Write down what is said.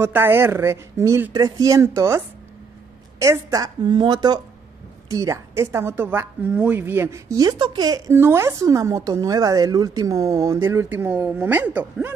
JR 1300, esta moto tira, esta moto va muy bien. Y esto que no es una moto nueva del último momento, no.